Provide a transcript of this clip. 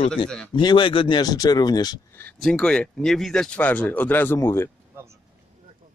Do widzenia. Miłego dnia życzę również. Dziękuję. Nie widać twarzy, od razu mówię. Dobrze.